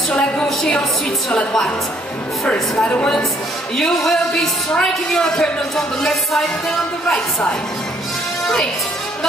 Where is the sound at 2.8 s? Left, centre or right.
Centre.